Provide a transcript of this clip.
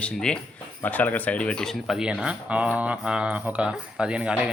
భక్షాలు అక్కడ సైడ్ పెట్టేసింది. 15, ఒక 15 కాలే.